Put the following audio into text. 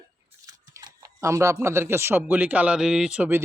আমরা আপনাদেরকে সবগুলি কালারেরই ছবি।